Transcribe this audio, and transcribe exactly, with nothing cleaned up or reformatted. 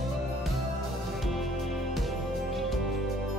(no speech)